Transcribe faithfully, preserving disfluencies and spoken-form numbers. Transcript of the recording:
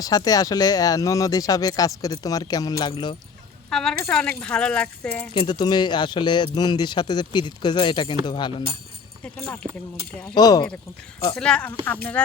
সাথে আসলে আহ, ননদ হিসাবে কাজ করে তোমার কেমন লাগলো? আমার কাছে অনেক ভালো লাগছে। কিন্তু তুমি আসলে নন্দীর সাথে যে পীড়িত করেছো এটা কিন্তু ভালো না। এটা নাটকের মধ্যে ও। আসলে এরকম। আসলে আম- আপনারা।